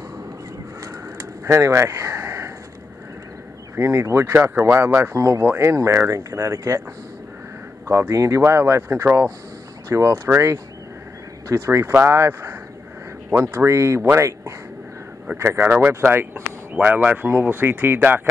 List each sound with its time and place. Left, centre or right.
1.1 s a sound: right
3.7 s speech: right
5.1 s speech: right
5.4 s speech: right
5.7 s speech: right
8.1 s speech: right
11.5 s speech: right
15.3 s speech: right